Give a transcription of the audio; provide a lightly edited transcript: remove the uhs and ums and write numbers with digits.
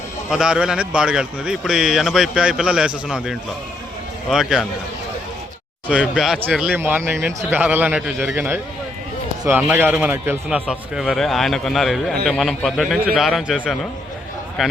16,000 అనేది బాడుగ వెళ్తుంది. ఇప్పుడు ఈ 80 పిల్లలు వేసేస్తున్నాం దీంట్లో. ఓకే అన్న. సో ఈ batch early morning నుంచి బేరాలు అనేటివి జరిగినాయి. సో అన్నగారు మనకు తెలిసిన సబ్స్క్రైబరే, ఆయన కొన్నారు ఇది. అంటే మనం పొద్దుటి నుంచి బేరం చేశాను కానీ.